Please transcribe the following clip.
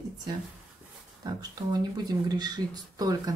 Видите? Так что не будем грешить только.